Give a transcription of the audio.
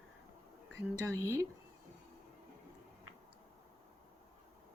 굉장히.